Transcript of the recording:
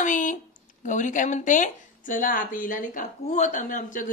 आम्ही. गौरी काय म्हणते? चला आता इलानी काकू, आता आम्ही आमच्या घरी.